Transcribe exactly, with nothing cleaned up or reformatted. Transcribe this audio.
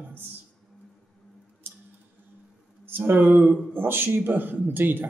So that's Sheba and Dedan.